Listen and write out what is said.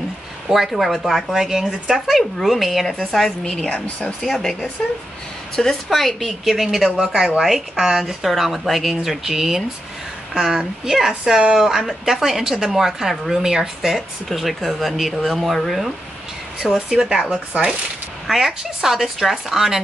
Or I could wear it with black leggings. It's definitely roomy and it's a size medium. So see how big this is? So this might be giving me the look I like. Just throw it on with leggings or jeans. Yeah, so I'm definitely into the more kind of roomier fits, especially because I need a little more room. So we'll see what that looks like. I actually saw this dress on